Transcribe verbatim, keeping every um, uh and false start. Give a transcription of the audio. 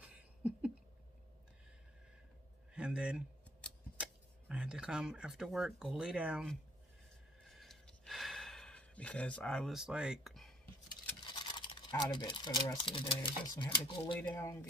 And then I had to come after work, go lay down, because I was like out of it for the rest of the day. I just had to go lay down.